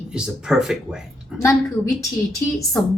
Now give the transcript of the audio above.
Is the perfect way. นั่นคือวิธีที่สม